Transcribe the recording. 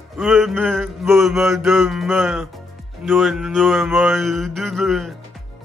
Let me.